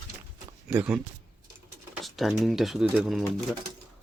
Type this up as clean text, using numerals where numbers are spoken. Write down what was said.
দেখুন স্ট্যান্ডিংটা শুধু দেখুন বন্ধুরা।